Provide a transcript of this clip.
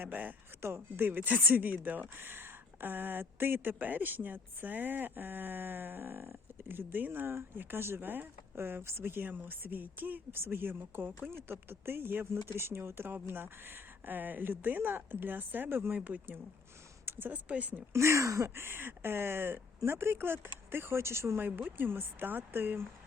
Хто дивиться це відео. Ти теперішня — це людина, яка живе в своєму світі, в своєму коконі, тобто ти є внутрішньоутробна людина для себе в майбутньому. Зараз поясню. Наприклад, ти хочеш в майбутньому стати.